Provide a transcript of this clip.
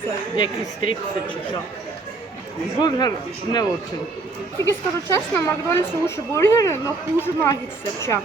Якісь стріпси чи що. Бургер не очень. Тільки скажу чесно, Макдональдс лучше бургери, но хуже наггетсы. Вообще.